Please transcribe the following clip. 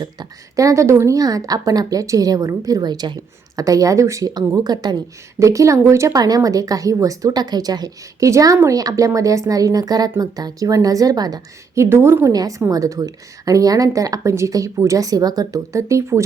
शकता. त्यानंतर दोन्ही हात आपण आपल्या चेहऱ्यावरून फिरवायचे आहे. आता या दिवशी अंघोळ करताना देखील अंघोळीच्या पाण्यामध्ये काही वस्तू टाकायच्या आहे की ज्यामुळे आपल्यामध्ये असणारी नकारात्मकता किंवा नजरबाधा ही दूर होण्यास मदत होईल. आणि यानंतर आपण जी काही पूजा सेवा करतो तर ती पूजा.